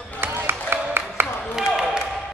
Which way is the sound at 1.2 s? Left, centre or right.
Right.